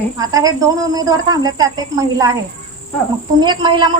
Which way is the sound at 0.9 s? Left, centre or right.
Centre.